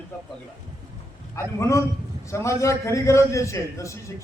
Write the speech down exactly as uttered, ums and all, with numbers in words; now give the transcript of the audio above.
पगडा. आणि म्हणून समाजाला खरी गरज याची आहे, जशी.